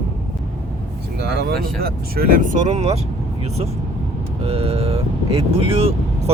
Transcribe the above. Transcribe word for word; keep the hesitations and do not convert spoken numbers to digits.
Şimdi arabamızda şöyle bir sorun var Yusuf. Ee, AdBlue.